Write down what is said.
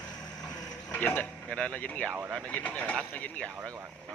Dính rồi, cái đó nó dính gạo rồi đó, nó dính đất, nó dính gạo đó các bạn.